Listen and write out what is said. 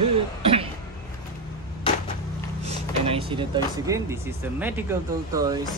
And I see the toys again. This is the Magical Tortoise.